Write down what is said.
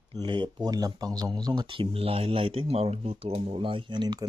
Leh pawn lampang zawng zawng a thim lai light engmah rawn lut tur awm loh lai hianin kan.